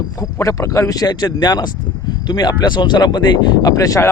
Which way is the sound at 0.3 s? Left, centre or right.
Left.